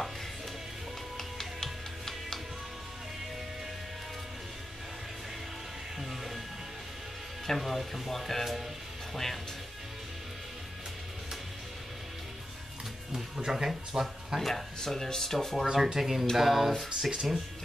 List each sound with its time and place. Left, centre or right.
1.1 s music: centre
5.9 s music: centre
7.4 s speech: centre
13.1 s speech: centre
14.4 s speech: centre
15.6 s speech: centre
17.0 s speech: centre